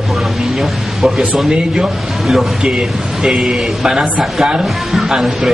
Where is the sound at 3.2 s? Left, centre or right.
Centre.